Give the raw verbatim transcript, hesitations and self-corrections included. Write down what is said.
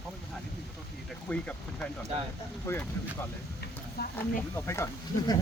เพราะมีปัญหานิดนึงขอโทษทีแต่คุยกับแฟนๆก่อนได้คุยกับคุณก่อนเลย ผมหลบให้ก่อน